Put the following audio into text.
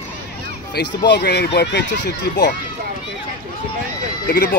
Face the ball, Granddaddy boy. Pay attention to the ball. Look at the ball.